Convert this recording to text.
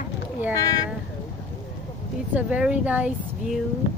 Yeah. It's a very nice view.